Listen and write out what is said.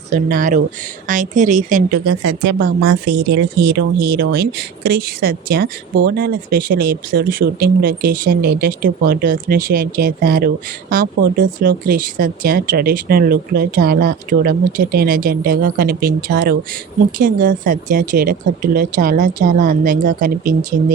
వస్తున్నారు. అయితే రీసెంట్గా Satyabhama serial hero heroine Krish Satya బోనాల special episode shooting location latest ఫొటోస్ను share చేశారు. ఆ ఫొటోస్లో క్రిష్ సత్య ట్రెడిషనల్ లుక్లో చాలా చూడముచ్చటైన జంటగా కనిపించారు. ముఖ్యంగా సత్య చీరకట్టులో చాలా చాలా అందంగా కనిపించింది.